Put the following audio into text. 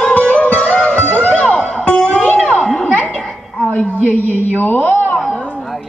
ದುಡ್ಡು ನೀನು ನನ್ಗೆ ಅಯ್ಯಯ್ಯೋ.